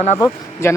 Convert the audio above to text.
জানাবো যেন।